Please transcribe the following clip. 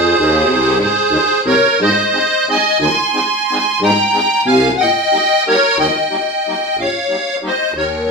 (no speech)